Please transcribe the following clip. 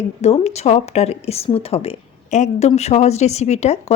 একদম সফট আর স্মুথ হবে। একদম সহজ রেসিপিটা।